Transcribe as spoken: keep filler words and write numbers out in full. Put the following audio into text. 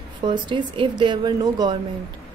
First is if there were no government.